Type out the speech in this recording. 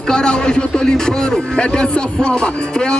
Cara, hoje eu tô limpando, é dessa forma, real.